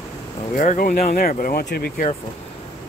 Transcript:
Well, we are going down there, but I want you to be careful.